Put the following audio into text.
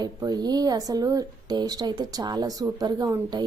అయిపోయి అసలు టేస్ట్ అయితే చాలా సూపర్గా ఉంటాయి.